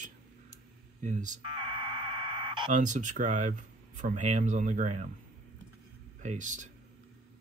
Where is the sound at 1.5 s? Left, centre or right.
Centre.